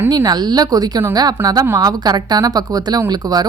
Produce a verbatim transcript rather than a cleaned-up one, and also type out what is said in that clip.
தண்ணி நல்லா கொதிக்கணுங்க. அப்படின்னா தான் மாவு கரெக்டான பக்குவத்தில் உங்களுக்கு வரும்.